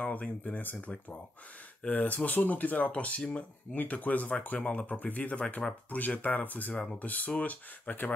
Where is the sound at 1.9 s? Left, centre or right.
Left.